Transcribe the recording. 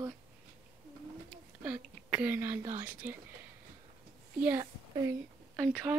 Again, I lost it. Yeah, and I'm trying.